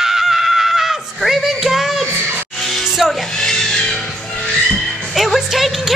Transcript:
Screaming kids! So yeah, it was taken care